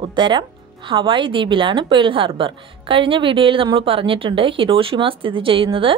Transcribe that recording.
ഉത്തരം Hawaii ദ്വീപിലാണ് Pearl Harbor. കഴിഞ്ഞ വീഡിയോയിൽ നമ്മൾ പറഞ്ഞിട്ടുണ്ട് ഹിരോഷിമ സ്ഥിതി ചെയ്യുന്നത്.